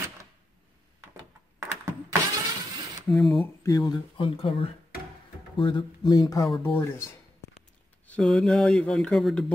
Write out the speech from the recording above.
And then we'll be able to uncover where the main power board is. So now you've uncovered the